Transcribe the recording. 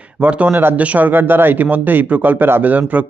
বর্তমানে রাজ্য সরকার দ্বারা ইতিমধ্যে এই প্রকল্পের আবেদন।